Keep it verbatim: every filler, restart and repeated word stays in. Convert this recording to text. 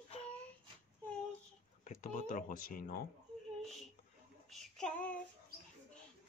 ペットボトル欲しいの？